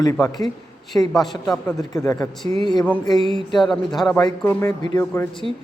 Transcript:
পাখি, সেই বাসাটা আপনাদেরকে দেখাচ্ছি এবং এইটার আমি ধারাবাহিকক্রমে ভিডিও করেছি।